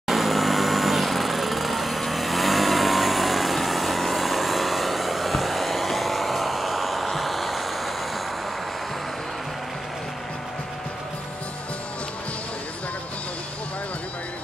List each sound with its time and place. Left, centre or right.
0.1 s vehicle: centre